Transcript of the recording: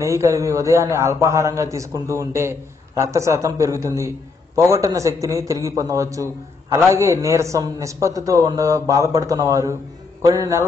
నెయ్యి కలిపి ఉదయాన్నే అల్పాహారంగా తీసుకుంటూ ఉంటే రక్త శాతం పెరుగుతుంది, పోగొట్టిన శక్తిని తిరిగి పొందవచ్చు. అలాగే నీరసం, నిస్పత్తుతో బాధపడుతున్న వారు కొన్ని నెలల.